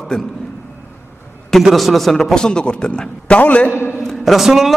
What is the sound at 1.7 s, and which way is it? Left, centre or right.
Speech, centre.